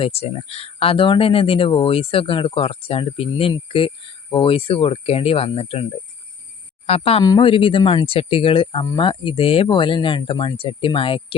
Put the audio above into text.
വെച്ചേന്. അതുകൊണ്ട് തന്നെ ഇതിന്റെ വോയിസൊക്കെ അങ്ങോട്ട് കുറച്ചാണ്ട് പിന്നെ എനിക്ക് വോയിസ് കൊടുക്കേണ്ടി വന്നിട്ടുണ്ട്. അപ്പം അമ്മ ഒരുവിധം മൺചട്ടികൾ അമ്മ ഇതേപോലെ തന്നെയാണ് കേട്ടോ മൺചട്ടി മയക്കി.